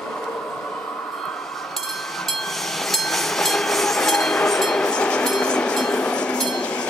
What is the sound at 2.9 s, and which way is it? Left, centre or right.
Train, centre.